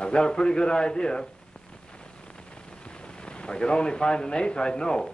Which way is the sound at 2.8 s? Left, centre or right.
Left.